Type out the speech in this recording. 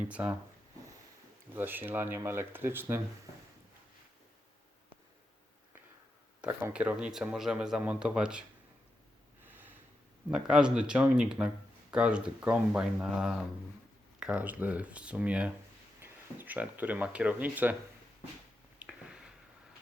Z zasilaniem elektrycznym. Taką kierownicę możemy zamontować na każdy ciągnik, na każdy kombajn, na każdy w sumie sprzęt, który ma kierownicę.